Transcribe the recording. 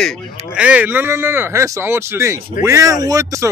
Hey, no. Handsome, I want you to think. Where would the